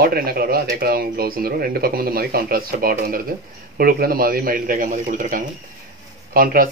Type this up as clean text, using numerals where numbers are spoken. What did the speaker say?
Border என்ன கலரோ அதே colour உங்களுக்கு ப்ளவுஸ் வந்துடும். ரெண்டு பக்கமும் இந்த மாதிரி கான்ட்ராஸ்ட் பார்டர் வந்துடுது. உள்ளுக்குள்ள இந்த மாதிரி மயில் ரேகை மாதிரி கொடுத்துருக்காங்க. கான்ட்ராஸ்ட்.